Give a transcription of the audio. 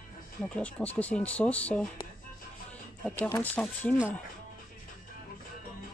Donc là, je pense que c'est une sauce à 40 centimes.